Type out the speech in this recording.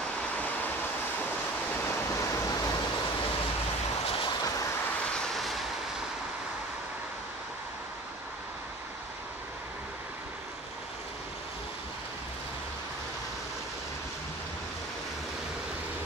(no speech)